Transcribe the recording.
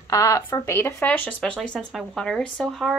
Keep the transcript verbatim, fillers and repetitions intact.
Uh, for betta fish, especially since my water is so hard,